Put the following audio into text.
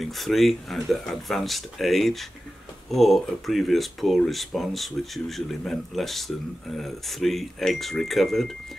Three, either advanced age or a previous poor response, which usually meant less than 3 eggs recovered.